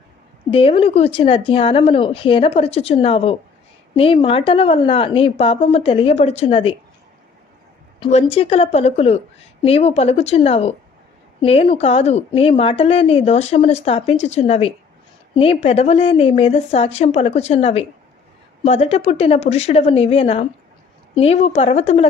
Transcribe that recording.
దేవుని గూర్చిన జ్ఞానమును హీనపరుచుచున్నావు. నీ మాటల వలన నీ పాపము తెలియబడుచున్నది. వంచికల పలుకులు నీవు పలుకుచున్నావు. నేను కాదు, నీ మాటలే నీ దోషమును స్థాపించుచున్నవి. నీ పెదవులే నీ మీద సాక్ష్యం పలుకుచున్నవి. మొదట పుట్టిన పురుషుడవు నీవేనా? నీవు పర్వతముల